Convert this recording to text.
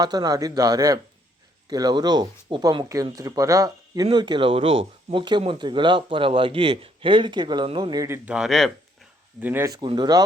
ಮಾತನಾಡಿದ್ದಾರೆ. ಕೆಲವರು ಉಪಮುಖ್ಯಮಂತ್ರಿ ಪರ, ಇನ್ನು ಕೆಲವರು ಮುಖ್ಯಮಂತ್ರಿಗಳ ಪರವಾಗಿ ಹೇಳಿಕೆಗಳನ್ನು ನೀಡಿದ್ದಾರೆ. ದಿನೇಶ್ ಗುಂಡೂರಾವ್.